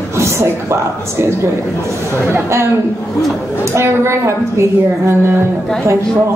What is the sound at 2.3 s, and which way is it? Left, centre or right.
Speech, right.